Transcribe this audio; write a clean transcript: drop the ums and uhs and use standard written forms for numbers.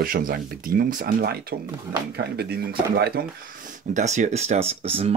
Schon sagen Bedienungsanleitung. Nein, keine Bedienungsanleitung. Und das hier ist das